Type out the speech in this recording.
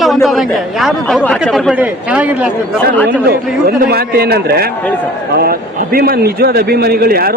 ಒಂದಾದಂಗೆ ಯಾರು ಧಕ್ಕೆ ತರಬೇಡಿ, ಚೆನ್ನಾಗಿರ್ಲಿ ಅಷ್ಟೇ. ಸರ್, ಒಂದು ಮಾತು ಏನಂದ್ರೆ, ನಿಜವಾದ ಅಭಿಮಾನಿಗಳು ಯಾರು.